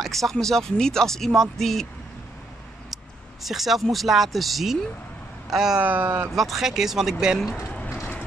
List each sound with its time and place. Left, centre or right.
0.0 s speech: centre
3.4 s speech: centre
5.8 s speech: right
6.3 s speech: centre
7.7 s a sound: centre